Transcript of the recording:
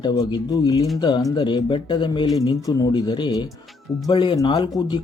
ಬೆಟ್ಟವಾಗಿದ್ದು, ಇಲ್ಲಿಂದ ಅಂದರೆ ಬೆಟ್ಟದ ಮೇಲೆ ನಿಂತು ನೋಡಿದರೆ ಹುಬ್ಬಳ್ಳಿಯ ನಾಲ್ಕು.